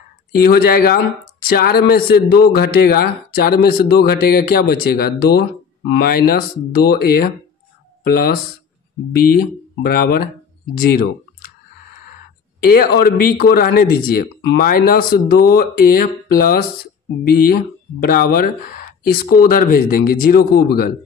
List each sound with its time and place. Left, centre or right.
0.4 s a man's voice: left
9.8 s speech: left
12.5 s a man's voice: left